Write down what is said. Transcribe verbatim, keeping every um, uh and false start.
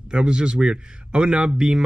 That was just weird. I would not be